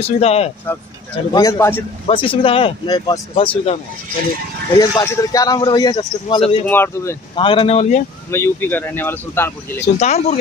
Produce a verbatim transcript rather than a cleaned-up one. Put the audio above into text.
सुविधा है? सब। चलिए भैया बातचीत, बस की सुविधा है? नहीं, बस बस सुविधा नहीं। चलिए भैया बातचीत। क्या नाम है भैया? चश्मा वाले भैया। कुमार दुबे। कहाँ के रहने वाली है? मैं यूपी का रहने वाला, सुल्तानपुर जिले। सुल्तानपुर।